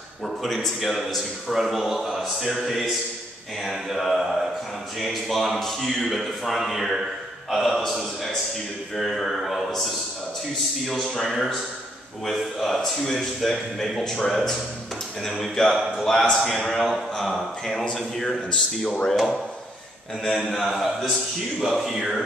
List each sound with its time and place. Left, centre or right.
0.7 s a man's voice: centre
18.5 s speech: left
19.0 s a man's voice: centre